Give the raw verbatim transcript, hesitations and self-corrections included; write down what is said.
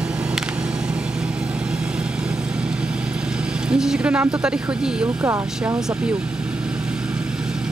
Ježíš, kdo nám to tady chodí? Lukáš, já ho zabiju.